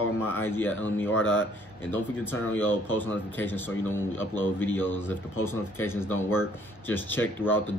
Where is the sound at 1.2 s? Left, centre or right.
Left.